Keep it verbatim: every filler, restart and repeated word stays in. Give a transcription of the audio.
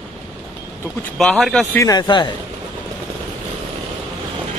तो कुछ बाहर का सीन ऐसा है।